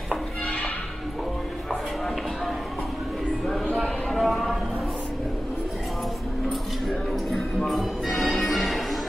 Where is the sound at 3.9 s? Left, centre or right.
Centre.